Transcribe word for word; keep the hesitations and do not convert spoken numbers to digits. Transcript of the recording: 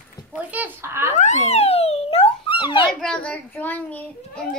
What is happening? And my brother joined me in the